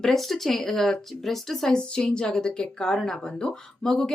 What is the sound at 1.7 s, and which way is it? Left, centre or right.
Speech, left.